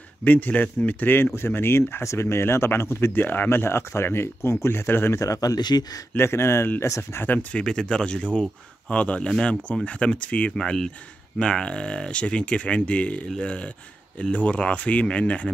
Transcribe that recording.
بنتي 2 مترين و80 حسب الميلان. طبعا أنا كنت بدي اعملها أكثر، يعني يكون كلها 3 متر أقل شيء، لكن أنا للأسف انحتمت في بيت الدرج اللي هو هذا اللي امامكم، انحتمت فيه مع شايفين كيف عندي اللي هو الرعافيم عندنا إحنا.